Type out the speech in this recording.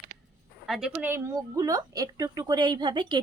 আর দেখুন এই মুখগুলো একটু একটু করে এইভাবে কেটে।